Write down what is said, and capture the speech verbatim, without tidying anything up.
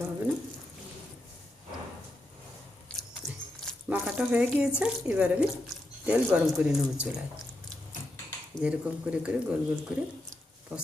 হবে না। মাখাটা হয়ে গিয়েছে। এবার আমি তেল গরম করে নেবো চুলায়, যেরকম করে করে গোল গোল করে।